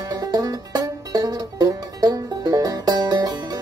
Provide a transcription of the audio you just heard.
(no speech)